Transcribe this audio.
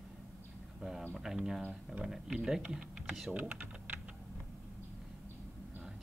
Và một anh gọi là index nhé, chỉ số. Đó,